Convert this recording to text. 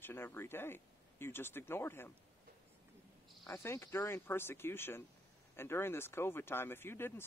And every day. You just ignored him. I think during persecution and during this COVID time, if you didn't